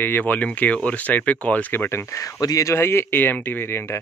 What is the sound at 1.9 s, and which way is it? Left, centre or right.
Speech, left.